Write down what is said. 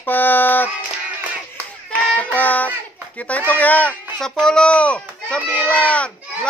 Cepat. Cepat. Kita hitung ya. 10, 9,